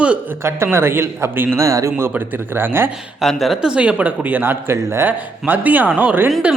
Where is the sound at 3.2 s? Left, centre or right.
Centre; by 6.3 s right.